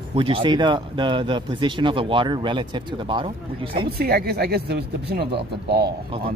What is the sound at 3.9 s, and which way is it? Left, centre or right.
Speech, right.